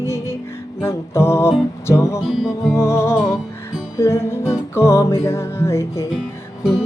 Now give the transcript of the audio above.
นั่งตอบจอมอ เพลอก็ไม่ได้